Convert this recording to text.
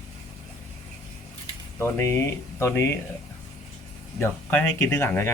ตัวนี้ เดี๋ยวค่อยให้กินที่หลังแล้วกัน